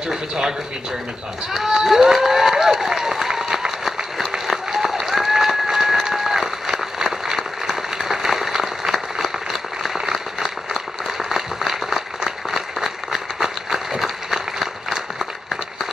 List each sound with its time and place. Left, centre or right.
0.1 s speech: centre
3.3 s applause: centre